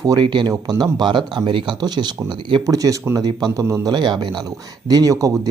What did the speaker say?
480 అనే ఒప్పందం భారత్ అమెరికాతో చేసుకున్నది. ఎప్పుడు చేసుకున్నది? 1954. దీని యొక్క